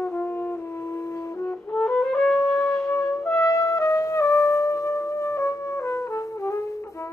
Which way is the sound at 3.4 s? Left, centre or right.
Left.